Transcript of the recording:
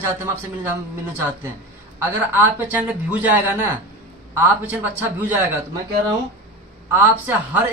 चाहते हैं, हम आपसे मिलना चाहते हैं। अगर आपके चैनल पे व्यूज आएगा ना, आपके चैनल पर अच्छा व्यूज आएगा, तो मैं कह रहा हूँ आपसे हर।